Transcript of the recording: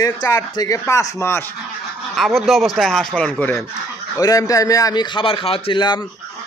4 থেকে 5 মাস আবদ্ধ অবস্থায় হাঁস পালন করে। ওইরকম টাইমে আমি খাবার খাওয়াচ্ছিলাম।